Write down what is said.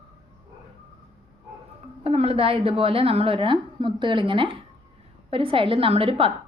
അപ്പം നമ്മളിതാ ഇതുപോലെ നമ്മളൊരു മുത്തുകളിങ്ങനെ ഒരു സൈഡിൽ നമ്മളൊരു